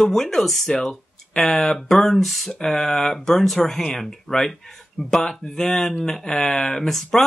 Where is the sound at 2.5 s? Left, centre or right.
Centre.